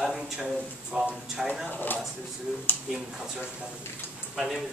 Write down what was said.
I'm Chen from China, a master's student in construction management. My name is